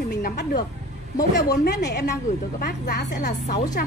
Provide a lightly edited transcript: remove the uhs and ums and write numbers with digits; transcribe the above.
Thì mình nắm bắt được. Mẫu keo 4m này em đang gửi tới các bác giá sẽ là 600.